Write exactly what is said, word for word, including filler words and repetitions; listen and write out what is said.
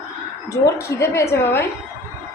জোর খিদে পেয়েছে বাবাই।